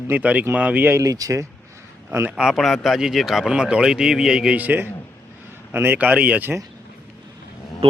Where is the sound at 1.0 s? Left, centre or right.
Right.